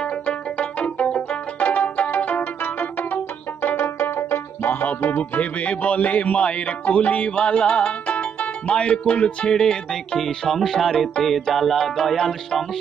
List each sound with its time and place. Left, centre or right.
0.3 s music: left
1.7 s music: left
4.0 s music: left
4.8 s music: left
7.2 s music: left
9.1 s speech: left